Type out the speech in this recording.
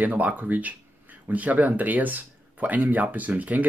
Novakovic und ich habe Andreas vor einem Jahr persönlich kennengelernt.